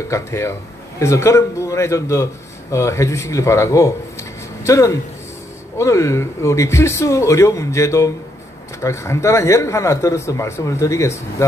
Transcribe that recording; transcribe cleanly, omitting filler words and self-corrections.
같아요. 그래서 그런 부분에 좀 더 해주시길 바라고, 저는 오늘 우리 필수 의료 문제도 잠깐 간단한 예를 하나 들어서 말씀을 드리겠습니다.